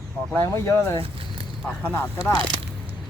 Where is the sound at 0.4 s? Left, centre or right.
Left.